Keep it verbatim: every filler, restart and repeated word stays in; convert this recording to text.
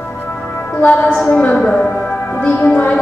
Let us remember the United